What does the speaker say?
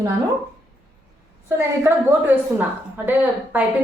So నేను ఇక్కడ goat వేస్తున్నా, అంటే పైపింగ్.